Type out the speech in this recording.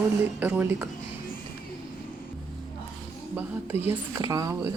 Ролик. Багато яскравих.